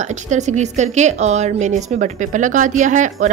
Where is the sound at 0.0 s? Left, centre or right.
Right.